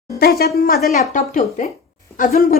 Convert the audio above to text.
आता ह्याच्यात मी माझा लॅपटॉप ठेवते. अजून.